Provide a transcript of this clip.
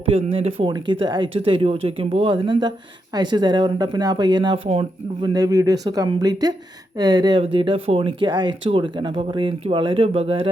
ഒന്ന് എന്റെ ഫോണിലേക്ക് അയച്ചു തരുമോ ചോദിക്കുമ്പോൾ അതിനെന്താ അയച്ചു തരാൻ പറഞ്ഞിട്ട് പിന്നെ ആ പയ്യൻ ആ ഫോൺ പിന്നെ വീഡിയോസ് കംപ്ലീറ്റ് രേവതിയുടെ ഫോണിലേക്ക് അയച്ചു കൊടുക്കണം. അപ്പോൾ പറയും എനിക്ക് വളരെ ഉപകാരം.